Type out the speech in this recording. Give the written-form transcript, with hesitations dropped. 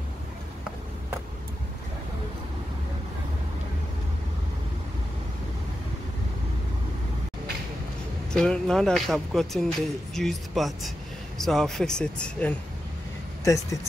So now that I've gotten the used part, so I'll fix it and test it.